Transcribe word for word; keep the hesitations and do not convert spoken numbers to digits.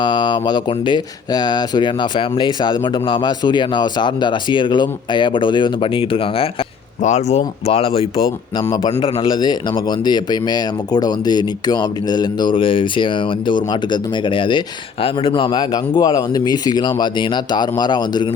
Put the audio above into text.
முதற்கொண்டு சூர்யா அண்ணா ஃபேமிலிஸ், அது மட்டும் இல்லாமல் சூர்யா அண்ணாவை சார்ந்த ரசிகர்களும் ஏகப்பட்ட உதவி வந்து பண்ணிக்கிட்டு இருக்காங்க. வாழ்வோம், வாழ வைப்போம். நம்ம பண்ணுற நல்லது நமக்கு வந்து எப்பயுமே நம்ம கூட வந்து நிற்கும் அப்படின்றதுல எந்த ஒரு விஷயம் வந்து ஒரு மாற்று கருத்துமே கிடையாது. அது மட்டும் இல்லாமல் கங்குவாவில் வந்து மியூசிக்கெலாம் பார்த்தீங்கன்னா தாறுமாறாக வந்திருக்குன்னு.